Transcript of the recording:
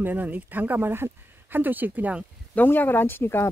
보면은 이 단감을 한두씩 그냥 농약을 안 치니까.